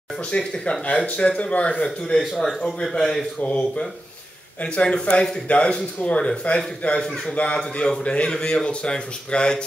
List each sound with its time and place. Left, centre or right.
0.3 s a man's voice: centre
2.0 s a man's voice: centre
3.3 s speech: left